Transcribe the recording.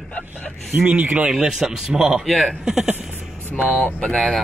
You mean you can only lift something small? Yeah. Small banana.